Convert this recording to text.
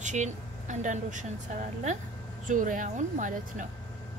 ቺን አንዳንዶች እንሰራለን ዙሪያውን ማለት ነው።